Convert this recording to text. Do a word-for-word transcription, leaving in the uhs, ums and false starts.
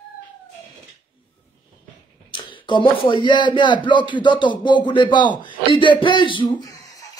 Come on for here, may I block you, Doctor Gbogunebao. It depends you.